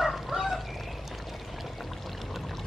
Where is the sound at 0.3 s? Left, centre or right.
Centre.